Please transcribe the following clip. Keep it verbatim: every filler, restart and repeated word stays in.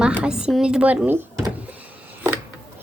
Makasımız var mı?